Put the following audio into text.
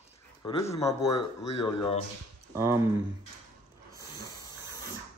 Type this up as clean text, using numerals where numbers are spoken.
So this is my boy Leo, y'all.